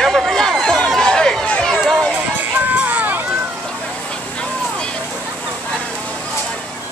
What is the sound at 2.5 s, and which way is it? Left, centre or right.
Music, right.